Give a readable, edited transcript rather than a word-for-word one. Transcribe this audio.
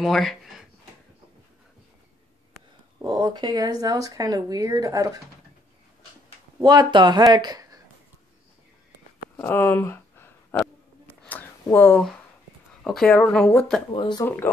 More. Well, okay, guys, that was kind of weird. I don't. What the heck? Well, okay, I don't know what that was. Let me go.